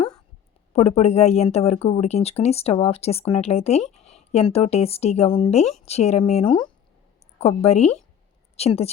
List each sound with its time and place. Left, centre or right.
0.7 s speech: left